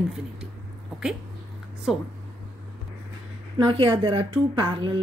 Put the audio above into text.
Infinity. Okay, so now here there are two parallel